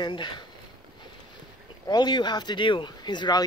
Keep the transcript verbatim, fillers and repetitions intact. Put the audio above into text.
And all you have to do is rally.